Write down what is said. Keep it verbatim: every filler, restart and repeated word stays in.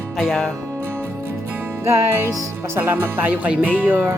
Kaya guys, pasalamat tayo kay Mayor.